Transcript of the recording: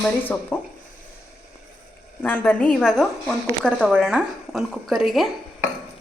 ಕೊತ್ತಂಬರಿ ಸೊಪ್ಪು. ನಾನು ಬನ್ನಿ, ಇವಾಗ ಒಂದು ಕುಕ್ಕರ್ ತೊಗೊಳ್ಳೋಣ. ಒಂದು ಕುಕ್ಕರಿಗೆ.